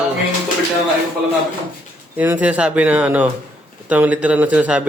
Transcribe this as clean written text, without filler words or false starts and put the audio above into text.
Ang tubig na nainom pala natin. Yun ang sinasabi na ano, ito ang literal na sinasabi.